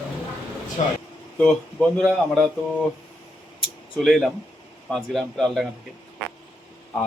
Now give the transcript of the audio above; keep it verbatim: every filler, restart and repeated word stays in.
তো বন্ধুরা, আমরা তো চলে এলাম পাঁচগ্রাম তালডাঙ্গা থেকে।